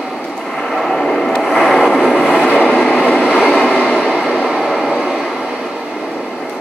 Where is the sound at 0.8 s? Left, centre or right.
Centre.